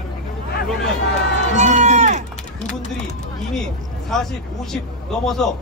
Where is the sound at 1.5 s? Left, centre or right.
Centre.